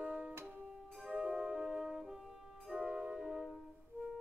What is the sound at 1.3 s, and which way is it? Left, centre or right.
Music, centre.